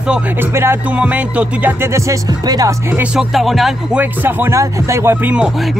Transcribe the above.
Espera tu momento, tú ya te desesperas. Es octagonal o hexagonal, da igual, primo.